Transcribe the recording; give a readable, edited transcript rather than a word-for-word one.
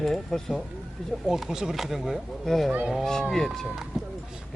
네, 벌써. 그죠? 벌써 그렇게 된 거예요? 네, 12회째.